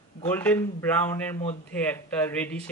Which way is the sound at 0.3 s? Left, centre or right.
Centre.